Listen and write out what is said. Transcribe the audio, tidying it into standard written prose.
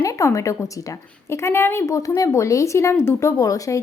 Tomato কুচিটা। এখানে আমি প্রথমে বলেইছিলাম দুটো বড় সাইজ।